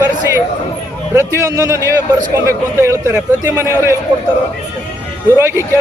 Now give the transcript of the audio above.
ಬರ್ಸಿ, ಪ್ರತಿಯೊಂದನ್ನು ನೀವೇ ಬರ್ಸ್ಕೊಬೇಕು ಅಂತ ಹೇಳ್ತಾರೆ. ಪ್ರತಿ ಮನೆಯವರು ಎಲ್ಲಿ ಕೊಡ್ತಾರೋ? ಇವ್ರು ಹೋಗಿ.